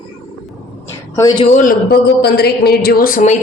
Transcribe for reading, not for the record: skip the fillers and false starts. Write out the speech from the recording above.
હવે જુઓ, લગભગ 15એક મિનિટ જેવો સમય.